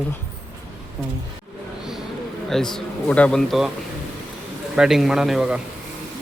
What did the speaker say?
Ice ಊಟ ಬಂತು, batting ಮಾಡೋಣ ಇವಾಗ.